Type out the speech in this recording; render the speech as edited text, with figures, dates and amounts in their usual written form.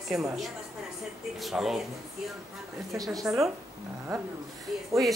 ¿Qué más? El salón. ¿Este es el salón? Ah. Uy,